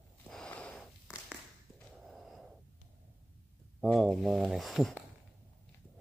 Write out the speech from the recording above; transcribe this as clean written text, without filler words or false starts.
Oh my.